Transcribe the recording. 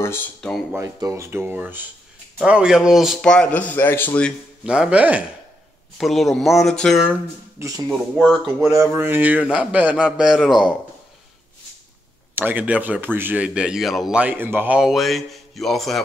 Don't like those doors. Oh, we got a little spot. This is actually not bad. Put a little monitor, do some little work or whatever in here. Not bad, not bad at all. I can definitely appreciate that. You got a light in the hallway. You also have